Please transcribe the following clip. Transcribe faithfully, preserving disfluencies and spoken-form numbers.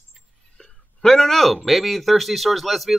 I don't know. Maybe Thirsty Swords Lesbians.